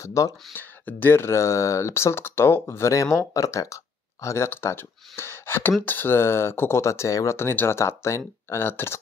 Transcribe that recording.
في الدار. دير البصل تقطعو vraiment رقيق هكذا قطعته. حكمت في كوكوطه تاعي ولا طنجره تاع الطين، أنا درت.